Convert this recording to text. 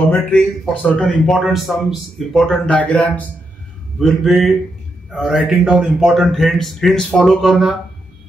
Geometry for certain important sums, important diagrams. We'll be writing down important hints. Hints follow करना.